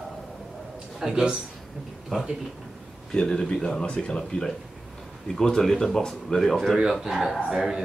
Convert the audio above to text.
Yes. Huh? Little bit. Pee a little bit, not say cannot pee, right? You go to the litter box very often? Very often, but very